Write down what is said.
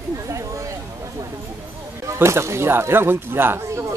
分10期啦，会当分期啦。